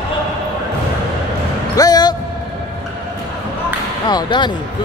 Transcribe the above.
Layup. Oh, Donnie.